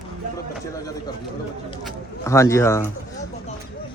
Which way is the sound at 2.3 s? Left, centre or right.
Centre.